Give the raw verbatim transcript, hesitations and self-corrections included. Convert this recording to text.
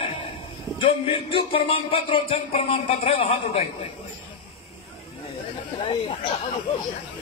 जो मृत्यु प्रमाण पत्र और जन्म प्रमाण पत्र है, हाथ उठाइए।